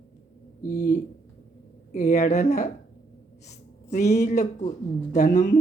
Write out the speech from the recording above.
ఈ ఎడల స్త్రీలకు ధనము.